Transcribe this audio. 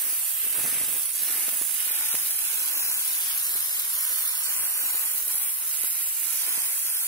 (no speech)